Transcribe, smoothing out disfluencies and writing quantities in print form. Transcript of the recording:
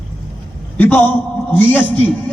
ഇപ്പോ GST.